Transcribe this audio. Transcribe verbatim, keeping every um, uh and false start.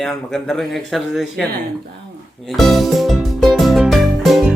Yan, maganda rin exercise yan eh. Yan, tama. Yan.